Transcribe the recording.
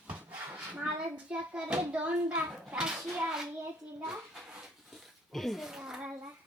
माझ्याकडे दोन बॅग अशी आली आहे तिला अशी लावायला.